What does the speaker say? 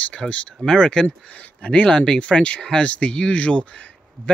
Coast American, and Ilan, being French, has the usual